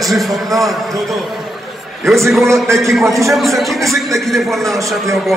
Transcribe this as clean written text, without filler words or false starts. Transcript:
Fanm nan. Yo di gon lòt nèg ki pran. Ki jan misye, ki mizik nèg ki te pran lan chante ankò?